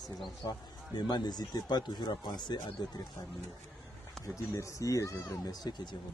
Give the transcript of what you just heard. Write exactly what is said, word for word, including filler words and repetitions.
Ces enfants. Mais n'hésitez pas toujours à penser à d'autres familles. Je dis merci et je vous remercie, que Dieu vous